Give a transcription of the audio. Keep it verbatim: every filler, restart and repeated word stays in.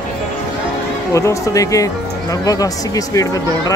वो दोस्तों देखिए लगभग अस्सी की स्पीड पे दौड़ रहा है।